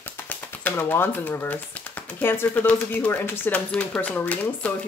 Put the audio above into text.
Seven of Wands in reverse. And Cancer, for those of you who are interested, I'm doing personal readings, so if you